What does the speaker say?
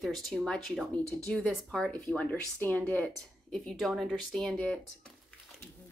There's too much, you don't need to do this part if you understand it. If you don't understand it,